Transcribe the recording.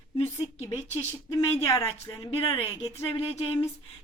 müzik gibi çeşitli medya araçlarını bir araya getirebileceğimiz.